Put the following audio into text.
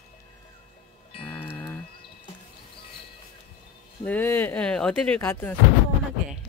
늘 어디를 가든 소소하게.